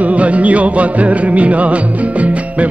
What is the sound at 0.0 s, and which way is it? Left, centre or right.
Music, right.